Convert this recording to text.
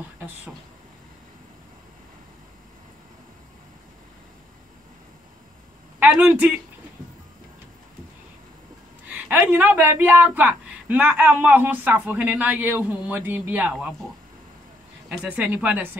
So. Ɛno nti, ɛnyina baabi akwa na ɛmmɔ ho safohene na yɛhu mmɔden bi a wabɔ. Ɛsɛ sɛ nipa da.